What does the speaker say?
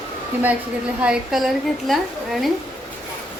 ही maxi घेतली, हा एक कलर घेतला आणि.